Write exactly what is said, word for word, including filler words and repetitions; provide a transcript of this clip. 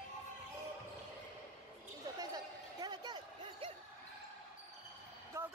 Get it, get it, get it, get it. Go.